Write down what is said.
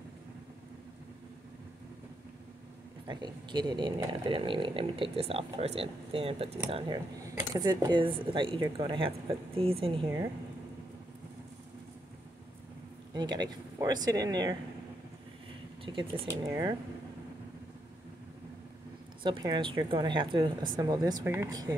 If I can get it in there, but let me take this off first and then put these on here. Because it is like you're going to have to put these in here. And you got to force it in there to get this in there. So parents, you're going to have to assemble this for your kids.